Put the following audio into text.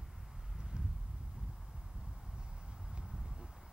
(no speech)